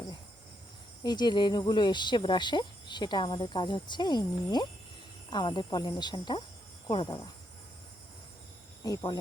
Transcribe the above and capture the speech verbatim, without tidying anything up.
এই যে রেণুগুলো এসছে ব্রাশে, সেটা আমাদের কাজ হচ্ছে এই নিয়ে আমাদের পলিনেশনটা করে দেওয়া। এই পলি।